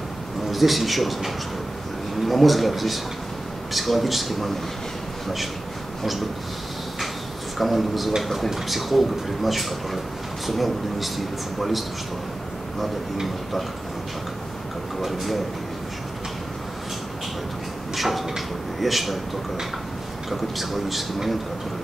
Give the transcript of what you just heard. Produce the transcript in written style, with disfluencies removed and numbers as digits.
Но здесь еще раз говорю, что, на мой взгляд, здесь психологический момент. Значит, может быть, в команду вызывать какого-то психолога перед матчем, который сумел бы донести до футболистов, что надо именно вот так, а не так, как говорю я или еще что-то. Поэтому еще раз говорю, что я считаю только какой-то психологический момент, который